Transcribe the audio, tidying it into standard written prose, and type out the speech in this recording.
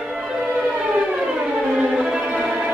(no speech)